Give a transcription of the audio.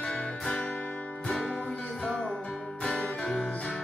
Though you thought it was.